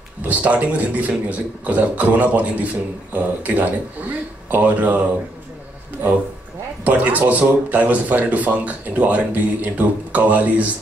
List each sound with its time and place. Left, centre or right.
0.2 s speech: right
6.8 s speech: right